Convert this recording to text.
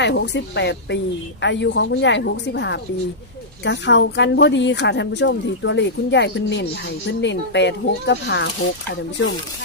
68 ปี อายุของคุณยาย 65 ปีก็เข้ากันพอดีค่ะท่านผู้ชม ที่ตัวเลขคุณยายเพิ่นเน้นให้ เพิ่นเน้น 86 กับ 56 ค่ะท่านผู้ชม